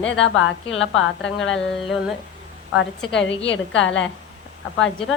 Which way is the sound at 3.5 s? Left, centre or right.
Left.